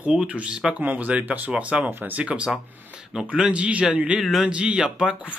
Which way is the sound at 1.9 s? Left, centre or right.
Right.